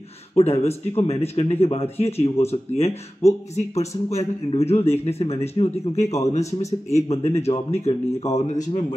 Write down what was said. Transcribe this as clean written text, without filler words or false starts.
वो डाइवर्सिटी को मैनेज करने के बाद ही अचीव हो सकती है। वो किसी पर्सन को as an individual देखने से मैनेज नहीं होती, क्योंकि एक ऑर्गेनाइजेशन में सिर्फ एक बंदे ने जॉब नहीं करनी, एक ऑर्गेनाइजेशन में।